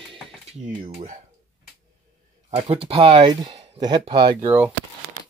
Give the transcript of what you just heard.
Phew. I put the pied, the het pied girl.